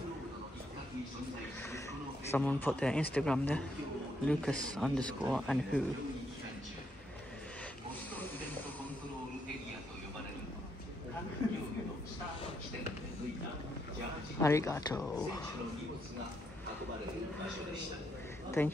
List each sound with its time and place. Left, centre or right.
2.3 s speech: centre
14.4 s speech: centre
18.6 s speech: centre